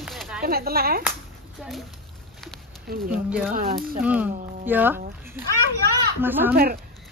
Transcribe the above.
Kena telek eh? Iya. Ya. Mas Sam.